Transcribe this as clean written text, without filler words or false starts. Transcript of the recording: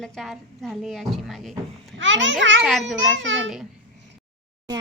चार झाले असे माझे, म्हणजे चार जोड असे झाले.